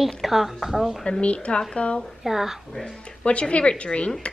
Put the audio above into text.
Meat taco. A meat taco? Yeah. What's your favorite drink?